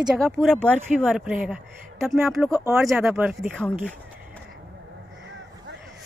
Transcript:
जगह पूरा बर्फ़ ही बर्फ़ रहेगा, तब मैं आप लोग को और ज़्यादा बर्फ़ दिखाऊंगी।